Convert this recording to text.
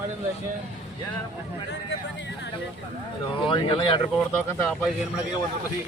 ಈಗೆಲ್ಲ 2 ರೂಪಾಯಿ ಕೊಡ್ತಾವಕಂತ ಅಪ್ಪ ಈಗ ಏನು ಮಾಡಕ್ಕೆ 1 ರೂಪಾಯಿ.